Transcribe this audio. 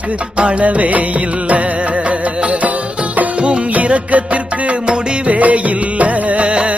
அளவே இல்ல, உம் இரக்கத்திற்கு முடிவே இல்ல.